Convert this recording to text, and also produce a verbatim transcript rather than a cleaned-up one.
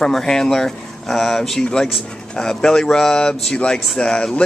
From her handler. Uh, she likes uh, belly rubs, she likes uh,